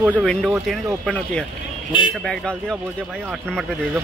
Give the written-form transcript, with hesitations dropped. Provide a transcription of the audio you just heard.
वो जो विंडो होती है ना जो ओपन होती है, वहीं से बैग डाल दिया और बोल दिया भाई 8 नंबर पे दे दो।